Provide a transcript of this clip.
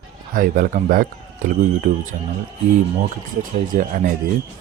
Hi, welcome back Telugu YouTube channel. ఈ mock exercise అనేది